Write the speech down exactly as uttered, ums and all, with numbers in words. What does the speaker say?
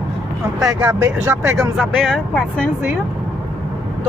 Vamos pegar, já pegamos a B R quatrocentos e